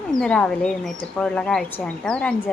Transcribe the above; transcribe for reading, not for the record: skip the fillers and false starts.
ഇന്ന് രാവിലെ എഴുന്നേറ്റപ്പോൾ ഉള്ള കാഴ്ചയാണ് കേട്ടോ. ഒരു 5:30.